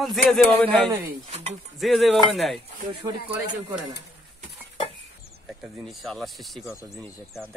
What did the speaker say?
যে যেভাবে নেয়, যে যেভাবে নেয়, কেউ সঠিক করে কেউ করে না। একটা জিনিস আল্লাহ সৃষ্টিকর্তা জিনিস একটা।